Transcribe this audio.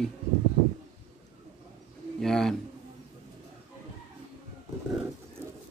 Yan.